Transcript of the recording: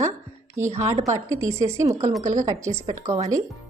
ఈ హార్డ్ పార్ట్ని తీసేసి ముక్కలు ముక్కలుగా కట్ చేసి పెట్టుకోవాలి.